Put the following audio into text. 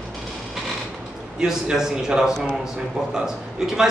E assim, em geral são importados. E o que mais